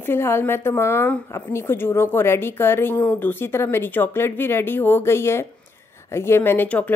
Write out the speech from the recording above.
फ़िलहाल मैं तमाम अपनी खजूरों को रेडी कर रही हूँ। दूसरी तरफ मेरी चॉकलेट भी रेडी हो गई है। ये मैंने चॉकलेट।